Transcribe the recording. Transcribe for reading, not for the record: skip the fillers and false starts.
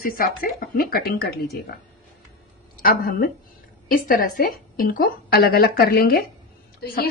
हिसाब से अपनी कटिंग कर लीजिएगा। अब हम इस तरह से इनको अलग अलग कर लेंगे। तो ये।